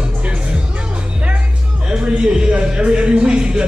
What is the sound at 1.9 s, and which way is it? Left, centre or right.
Speech, centre.